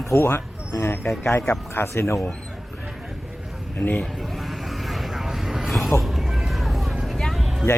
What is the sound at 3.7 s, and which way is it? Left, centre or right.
Speech, left.